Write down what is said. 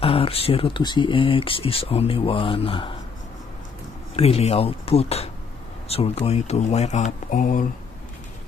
R02CX is only one relay output, so we're going to wire up all.